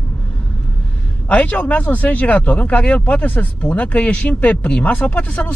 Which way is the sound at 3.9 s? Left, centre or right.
Left.